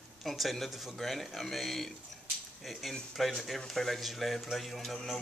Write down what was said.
Don't take nothing for granted. I mean, in play, every play like it's your last play. You don't never know.